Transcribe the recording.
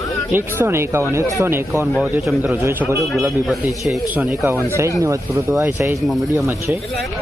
151, 151 ભાવ થયો છે મિત્રો. જોઈ શકો છો, ગુલાબી પત્તી છે, 151. સાઇઝની વાત કરું તો આ સાઇઝમાં મીડિયમ જ છે.